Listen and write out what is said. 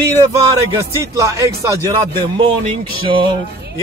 Bine v-am regăsit la Exagerat de Morning Show.